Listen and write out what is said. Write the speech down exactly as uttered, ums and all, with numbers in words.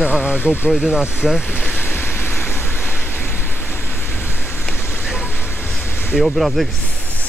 Na GoPro jedenaście. I obrazek z